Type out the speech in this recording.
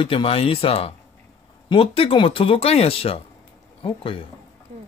いて前にさ、持ってこも届かんやっしゃ。あおかや。うん。